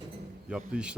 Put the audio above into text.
Yaptığı işler.